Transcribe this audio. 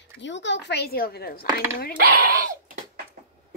You go crazy over those. I'm learning.